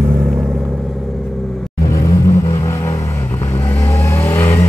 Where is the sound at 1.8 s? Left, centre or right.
Left.